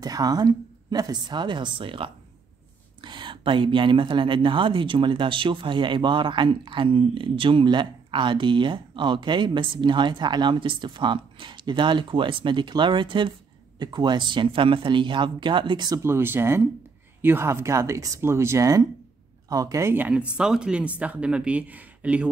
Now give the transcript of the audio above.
امتحان نفس هذه الصيغة. طيب، يعني مثلا عندنا هذه الجمل، إذا تشوفها هي عبارة عن جملة عادية، okay، بس بنهايتها علامة استفهام، لذلك هو اسمه declarative question. فمثلا you have got the explosion، you have got the explosion، okay، يعني الصوت اللي نستخدمه به اللي هو.